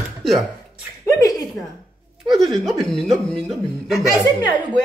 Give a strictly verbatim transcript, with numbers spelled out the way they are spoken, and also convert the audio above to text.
Yeah. Let me eat now. What is it? Not be me, not be me, not be me. Not be I said me and you go.